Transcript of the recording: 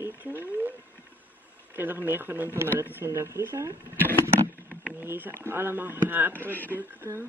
Eten. Ik heb nog meer groenten, maar dat is in de vriezer. En hier zijn allemaal haarproducten.